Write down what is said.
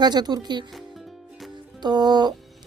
আছে তুর্কি। তো।